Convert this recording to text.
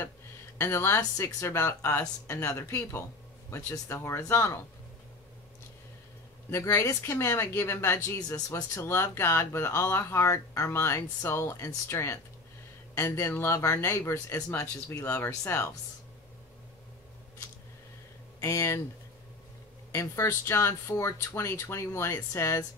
And the last 6 are about us and other people, which is the horizontal. The greatest commandment given by Jesus was to love God with all our heart, our mind, soul, and strength, and then love our neighbors as much as we love ourselves. And in 1 John 4:20-21, it says,